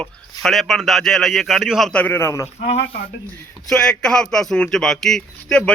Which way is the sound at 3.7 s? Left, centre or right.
Centre.